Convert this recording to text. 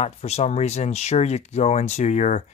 For some reason, sure, you could go into your